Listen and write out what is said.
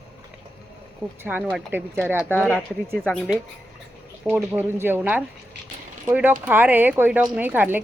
खूप छान वाटते बिचारे. आता रात्रीचे चांगले पोट भरून जेवणार. कोई डॉग खा रहे, कोई डॉग नहीं खा रहे.